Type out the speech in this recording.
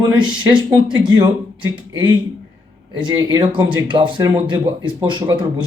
জীবনের শেষ মুহূর্তে গিয়েও ঠিক এই যে এরকম যে গ্লাভসের মধ্যে স্পর্শকাতর।